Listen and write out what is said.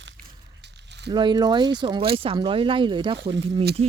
ร้อยร้อย200 300ไร่เลยถ้าคนที่มีที่